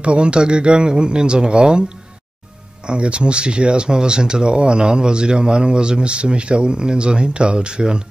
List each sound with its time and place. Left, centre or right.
0.0 s speech: right
2.9 s speech: right